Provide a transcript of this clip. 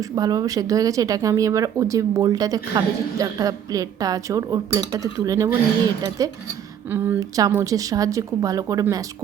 ভালোভাবে সেদ্ধ হয়ে গেছে। এটাকে আমি এবার ও যে বোলটাতে খাবে, যে একটা প্লেটটা আছে ওর প্লেটটাতে তুলে নেব। নিয়ে এটাতে চামচের সাহায্যে খুব ভালো করে ম্যাশ।